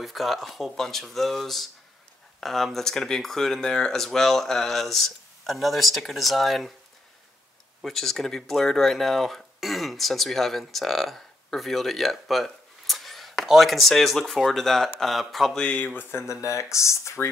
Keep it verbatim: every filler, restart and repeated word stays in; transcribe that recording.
We've got a whole bunch of those um, that's gonna be included in there, as well as another sticker design, which is gonna be blurred right now since we haven't uh, revealed it yet. But all I can say is look forward to that, uh, probably within the next three